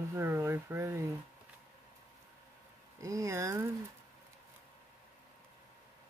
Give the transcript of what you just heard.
Those are really pretty. And